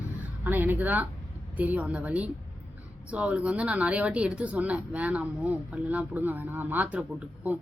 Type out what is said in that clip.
ஆனால் எனக்கு தான் தெரியும் அந்த வலி. ஸோ அவளுக்கு வந்து நான் நிறைய வாட்டி எடுத்து சொன்னேன், வேணாமோ பல்லுலாம் பிடுங்க வேணாம், மாத்திரை போட்டுக்கோ.